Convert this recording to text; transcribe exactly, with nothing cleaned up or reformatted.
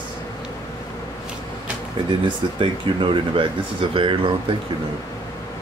And then it's the thank you note in the back. This is a very long thank you note.